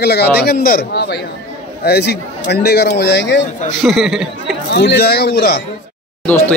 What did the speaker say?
लगा देंगे अंदर। हाँ भाई, हाँ। ऐसी अंडे गर्म हो जाएंगे, फूट जाएगा पूरा। दोस्तों।